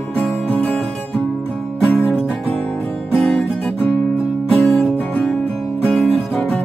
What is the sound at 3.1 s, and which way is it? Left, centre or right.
Music, centre.